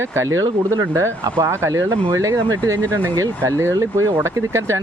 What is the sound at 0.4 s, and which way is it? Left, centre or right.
Speech, right.